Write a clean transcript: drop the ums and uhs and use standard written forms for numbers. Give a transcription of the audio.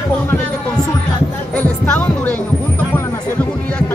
Con una ley de consulta, el Estado hondureño junto con las Naciones Unidas.